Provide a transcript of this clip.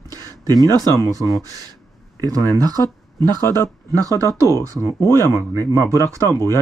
で、皆さんもその、中田と、その、大山のね、まあ、部落探訪をや